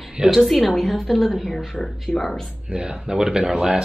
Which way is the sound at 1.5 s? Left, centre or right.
Centre.